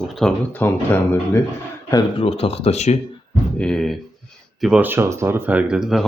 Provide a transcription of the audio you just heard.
Otağı tam təmirli. Hər bir otaqdakı divar kağızları fərqlidir və.